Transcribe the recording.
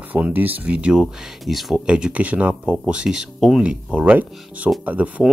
From this video is for educational purposes only. All right, so the phone.